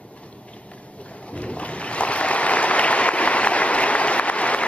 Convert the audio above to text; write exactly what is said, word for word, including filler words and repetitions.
(no speech)